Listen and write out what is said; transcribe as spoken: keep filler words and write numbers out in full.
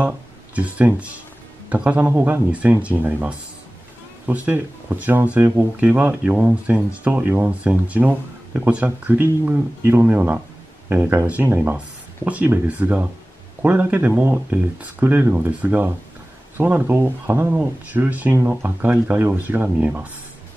じゅっセンチ、高さの方がにセンチになります。そしてこちらの正方形はよんセンチとよんセンチの、でこちらクリーム色のような、えー、画用紙になります。おしべですが、これだけでも、えー、作れるのですが、そうなると花の中心の赤い画用紙が見えます。